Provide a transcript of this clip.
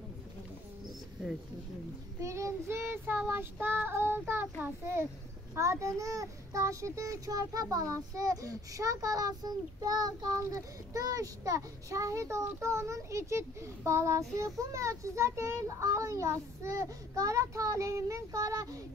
Birinci savaşda öldü atası. Adını daşıdı körpə balası. Şuşa qalasında qanlı döyüşdə şəhid oldu onun igid balası. Bu möcüzə deyil, alın yazısı. Qara talehimin qara.